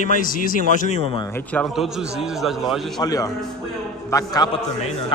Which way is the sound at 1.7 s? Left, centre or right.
Centre.